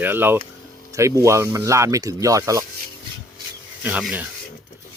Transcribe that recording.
เราใช้บัวมันลาดไม่ถึงยอดเขาหรอก นะครับ เนี่ย